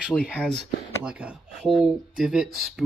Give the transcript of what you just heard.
Actually has like a whole divot.